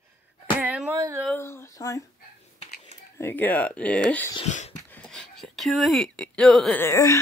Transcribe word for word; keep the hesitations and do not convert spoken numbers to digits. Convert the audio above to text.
And one of those last time. I got this. Got two of those in there.